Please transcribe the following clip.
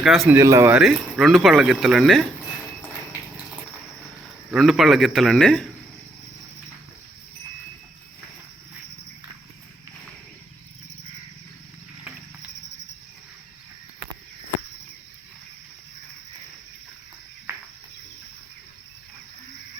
ప్రకాశం జిల్లా వారి రెండు పళ్ళ గిత్తలండి. రెండు పళ్ళ గిత్తలండి.